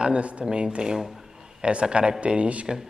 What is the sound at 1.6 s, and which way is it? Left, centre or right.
Speech, right.